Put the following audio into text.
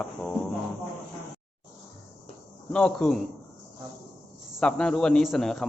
ผม โนคุง ศัพท์น่ารู้วันนี้เสนอคำ